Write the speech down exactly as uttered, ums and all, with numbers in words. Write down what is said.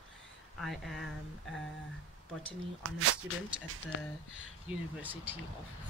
I am a botany honors student at the University of